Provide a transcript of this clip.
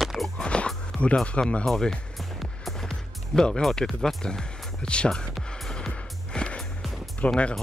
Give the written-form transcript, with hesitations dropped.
Och där framme bör vi ha ett litet vatten, ett kärr. Där nere.